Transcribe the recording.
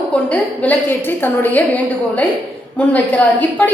கொண்டு விளக்கேற்றி தன்னுடைய வேண்டுகோளை முன்வைக்கிறார். இப்படி.